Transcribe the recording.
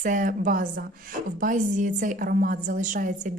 Це база. В базі цей аромат залишається.